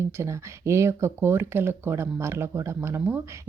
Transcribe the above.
ఏ యొక్క కోరికలకు కూడా మరల కూడా మనము.